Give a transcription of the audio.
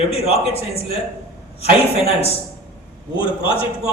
எப்படி ராக்கெட் சயின்ஸில் high finance, ஒவ்வொரு ப்ராஜெக்ட்டுக்கும்.